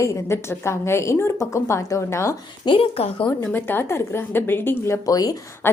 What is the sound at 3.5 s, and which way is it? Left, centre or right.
A woman's voice, left.